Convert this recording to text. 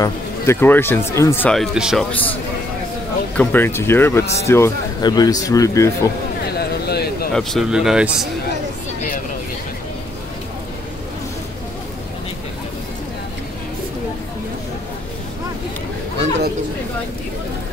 Decorations inside the shops comparing to here, but still I believe it's really beautiful. Absolutely nice.